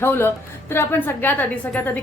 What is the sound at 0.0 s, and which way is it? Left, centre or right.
A woman's voice, left.